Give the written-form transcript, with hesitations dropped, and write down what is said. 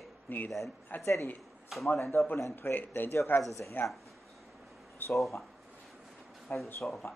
女人啊，这里什么人都不能推，人就开始怎样说谎，开始说谎。